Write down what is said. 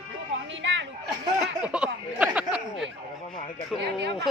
ดูของนีน่าลูกนีน่าเป็นกล่องเลย มาม่าให้กัน เดี๋ยวเดี๋ยว